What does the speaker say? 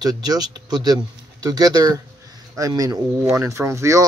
To just put them together, I mean one in front of the